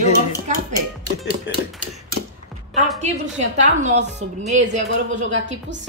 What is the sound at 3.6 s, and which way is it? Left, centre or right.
Speech, right.